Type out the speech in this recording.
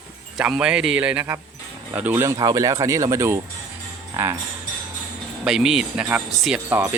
จำไว้ให้ดีเลยนะครับ เราดูเรื่องเพลาไปแล้วคราวนี้เรามาดู ใบมีดนะครับ เสียบต่อเป็น